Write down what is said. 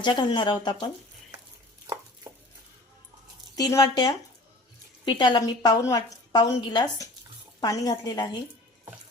भाज्या घालणार आहोत आपण. 3 वाट्या पिठाला मी पाऊन गिलास पाणी घातलेलं आहे.